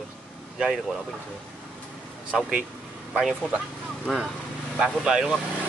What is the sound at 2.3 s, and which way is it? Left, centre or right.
Speech, centre.